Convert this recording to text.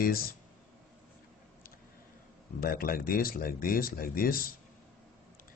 Back like this, like this, like this.